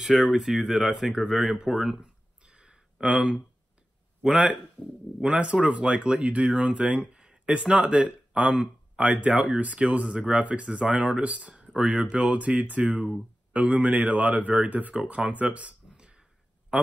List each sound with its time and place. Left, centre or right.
0.3 s speech: centre
2.0 s a sound: right
4.2 s speech: right